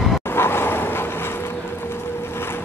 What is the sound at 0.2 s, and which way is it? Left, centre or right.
Vehicle, left.